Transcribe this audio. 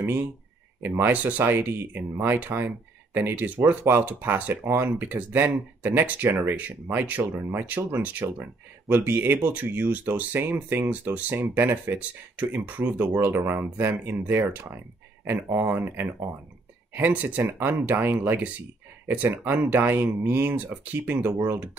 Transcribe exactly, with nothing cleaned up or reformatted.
Me, in my society, in my time, then it is worthwhile to pass it on, because then the next generation, my children, my children's children, will be able to use those same things, those same benefits to improve the world around them in their time, and on and on. Hence, it's an undying legacy. It's an undying means of keeping the world